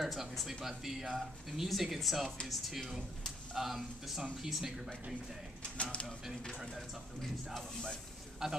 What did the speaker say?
Obviously, but the music itself is to the song Peacemaker by Green Day. And I don't know if any of you heard that, it's off the latest album, but I thought